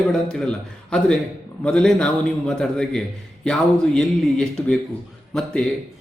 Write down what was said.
ಬೇಡ ಅಂತ ಹೇಳಲ್ಲ. ಆದರೆ ಮೊದಲೇ ನಾವು ನೀವು ಮಾತಾಡಿದಾಗೆ ಯಾವುದು ಎಲ್ಲಿ ಎಷ್ಟು ಬೇಕು ಮತ್ತು.